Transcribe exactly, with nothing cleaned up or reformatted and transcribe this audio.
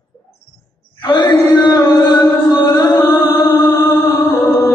حي على الفلاح.